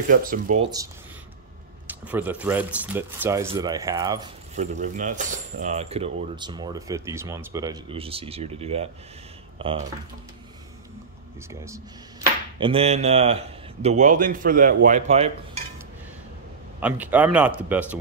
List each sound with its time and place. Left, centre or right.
0.1 s a man's voice: right
1.9 s speech: centre
12.5 s a man's voice: centre
16.8 s speech: centre